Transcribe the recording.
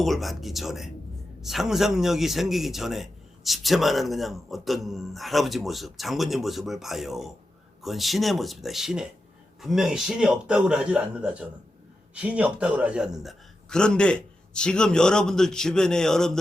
을 받기 전에, 상상력이 생기기 전에 집채만한 그냥 어떤 할아버지 모습, 장군님 모습을 봐요. 그건 신의 모습이다. 신의. 분명히 신이 없다고 하질 않는다. 저는. 신이 없다고 하지 않는다. 그런데 지금 여러분들 주변에 여러분들